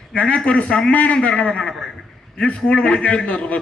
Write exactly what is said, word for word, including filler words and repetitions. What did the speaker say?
ഞങ്ങൾക്കൊരു സമ്മാനം തരണമെന്നാണ് പറയുന്നത്. ഈ സ്കൂൾ പഠിക്കാൻ.